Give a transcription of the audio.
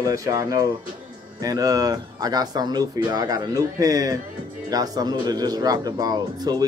Let y'all know. And I got something new for y'all. I got a new pen. Got something new that just dropped about 2 weeks.